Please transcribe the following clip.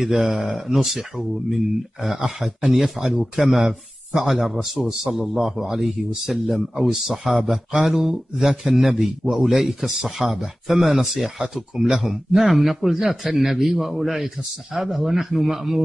إذا نصحوا من أحد أن يفعلوا كما فعل الرسول صلى الله عليه وسلم أو الصحابة، قالوا ذاك النبي وأولئك الصحابة، فما نصيحتكم لهم؟ نعم، نقول ذاك النبي وأولئك الصحابة، ونحن مأمورون.